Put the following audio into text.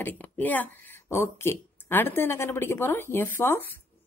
கிடைக்கும் இல்லையா? ஓகே, அடுத்து என்ன கண்டுபிடிக்க போகிறோம்? F of